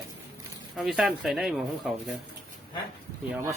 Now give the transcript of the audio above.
เอาวิสั้นใส่ในหม้อหุงข้าวไปจ้ะ ฮะ นี่เอามา